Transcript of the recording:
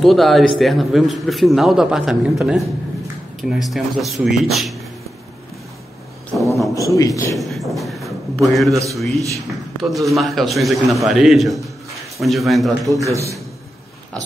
Toda a área externa, vamos para o final do apartamento, né? Aqui nós temos a suíte. Salão não, suíte. O banheiro da suíte. Todas as marcações aqui na parede, ó, onde vai entrar todas as